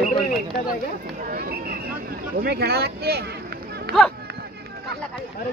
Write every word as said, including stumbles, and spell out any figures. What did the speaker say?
खेळा लागते.